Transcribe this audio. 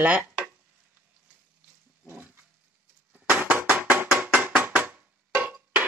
ละ